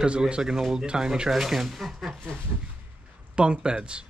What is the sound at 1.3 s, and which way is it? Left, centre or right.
Speech, centre.